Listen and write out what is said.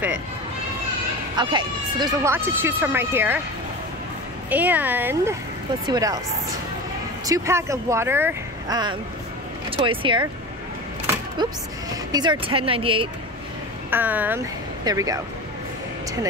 It. Okay, so there's a lot to choose from right here. And let's see what else. 2-pack of water toys here. Oops. These are $10.98. There we go. $10.98.